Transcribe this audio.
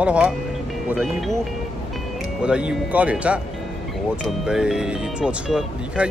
的话，我在义乌高铁站，我准备坐车离开。